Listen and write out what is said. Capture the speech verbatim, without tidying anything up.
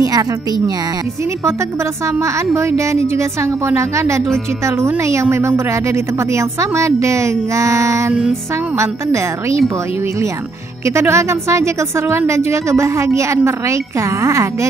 Artinya di sini foto kebersamaan Boy dan juga sang keponakan dan Lucinta Luna yang memang berada di tempat yang sama dengan sang mantan dari Boy William. Kita doakan saja keseruan dan juga kebahagiaan mereka ada.